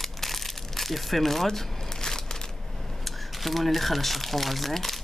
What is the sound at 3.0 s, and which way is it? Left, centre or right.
Crumpling, centre.